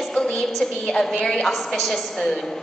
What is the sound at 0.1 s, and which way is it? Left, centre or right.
Music, centre.